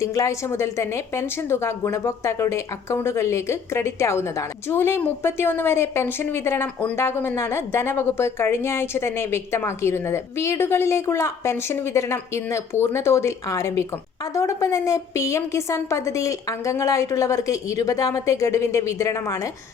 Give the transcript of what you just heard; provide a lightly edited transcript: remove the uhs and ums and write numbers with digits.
തിങ്കളാഴ്ച മുതൽ തന്നെ പെൻഷൻ തുക ഗുണഭോക്താക്കളുടെ അക്കൗണ്ടുകളിലേക്ക് ക്രെഡിറ്റ് ആവുന്നതാണ്. ജൂലൈ 31 വരെ പെൻഷൻ വിതരണം ഉണ്ടാകുമെന്നാണ് ധനവകുപ്പ് കഴിഞ്ഞ ആഴ്ച തന്നെ വ്യക്തമാക്കിയിരുന്നത്. വീടുകളിലേക്കുള്ള പെൻഷൻ വിതരണം ഇന്ന് പൂർണ്ണതോതിൽ ആരംഭിക്കും. അതോടൊപ്പം തന്നെ PM Kisan പദ്ധതിയിൽ അംഗങ്ങളായിട്ടുള്ളവർക്ക് 20-ാമത്തെ ഗഡുവിന്റെ വിതരണമാണ്.